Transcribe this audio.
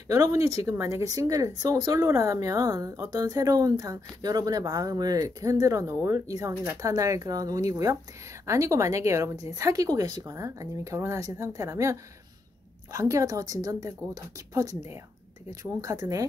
여러분이 지금 만약에 싱글, 솔로라면 어떤 새로운 여러분의 마음을 이렇게 흔들어 놓을 이성이 나타날 그런 운이고요. 아니고 만약에 여러분이 사귀고 계시거나 아니면 결혼하신 상태라면 관계가 더 진전되고 더 깊어진대요. 되게 좋은 카드네.